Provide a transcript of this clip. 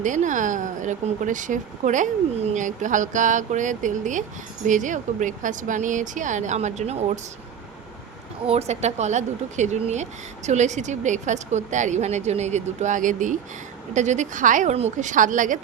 দেন এরকম করে শেপ করে একটু হালকা করে তেল দিয়ে ভেজে ওকে ব্রেকফাস্ট বানিয়েছি। আর আমার জন্য ওটস একটা কলা, দুটো খেজুর নিয়ে চলে এসেছি ব্রেকফাস্ট করতে। আর ইভানের জন্য এই যে দুটো আগে দিই, এটা যদি খায় ওর মুখে স্বাদ লাগে।